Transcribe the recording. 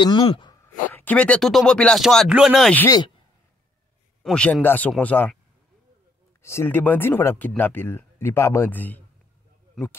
Nou, ki mete tout yon popilasyon a dlo nan je. Yon jèn gason konsa, si l te bandi nou pa t ap kidnape l. Li pa bandi. Nou.